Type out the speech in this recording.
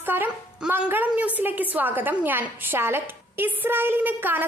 നമസ്കാരം, മംഗളം ന്യൂസിലേക്ക് സ്വാഗതം. ഞാൻ ഷാലറ്റ്. ഇസ്രായേലിന് കനത്ത